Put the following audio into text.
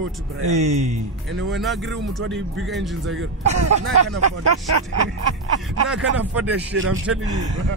Hey. And when I agree with the big engines, I get, now I can't afford that shit. Now I can't afford that shit. I'm telling you, bro.